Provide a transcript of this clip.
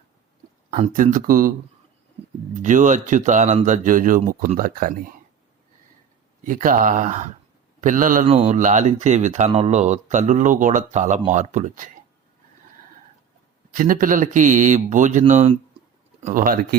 అంతెందుకు, జో అచ్యుతానంద జోజో ముకుంద. కానీ ఇక పిల్లలను లాలించే విధానంలో తల్లుల్లో కూడా చాలా మార్పులు వచ్చాయి. చిన్నపిల్లలకి భోజనం వారికి.